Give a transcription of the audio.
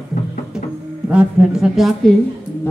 Raden Setyaki.